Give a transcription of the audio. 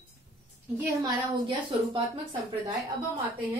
ये हमारा हो गया स्वरूपात्मक संप्रदाय। अब हम आते हैं।